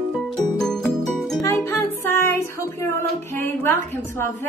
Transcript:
Hi Pantside, hope you're all okay. Welcome to our